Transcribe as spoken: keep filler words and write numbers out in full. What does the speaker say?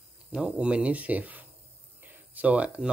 Now woman is safe. So now.